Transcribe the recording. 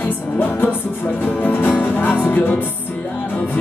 And one comes to Krakow. I forgot to say I love you.